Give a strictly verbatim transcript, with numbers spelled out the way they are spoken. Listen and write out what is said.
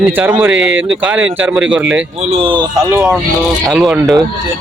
ಚರ್ಮುರಿ ಇಂದು ಖಾಲಿ ಒಂಜಿ ಚರ್ಮುರಿ ಕೊರ್ಲೆ. ಮೂಲು ಹಲ್ವಾ ಉಂಡು. ಹಲ್ವ ಉಂಡು.